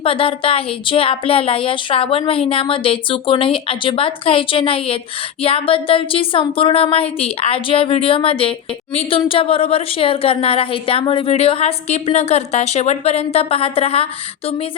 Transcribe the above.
पदार्थ आहेत जे आपल्याला या श्रावण महिन्यामध्ये चुकूनही अजिबात खायचे नाही आहेत, याबद्दलची संपूर्ण माहिती आज या व्हिडिओमध्ये मी तुमच्याबरोबर शेअर करणार आहे. त्यामुळे व्हिडिओ हा स्किप न करता शेवटपर्यंत पाहत राहा. तुम्ही.